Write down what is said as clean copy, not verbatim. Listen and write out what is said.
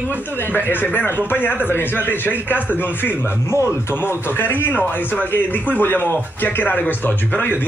Molto bene. Beh, e sei ben accompagnata perché insieme a te c'è il cast di un film molto molto carino, insomma, di cui vogliamo chiacchierare quest'oggi. Però io direi